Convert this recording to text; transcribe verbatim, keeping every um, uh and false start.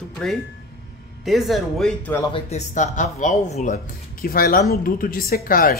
Play. T zero oito, ela vai testar a válvula que vai lá no duto de secagem.